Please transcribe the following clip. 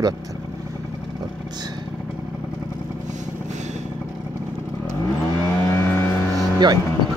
Ott. Jaj!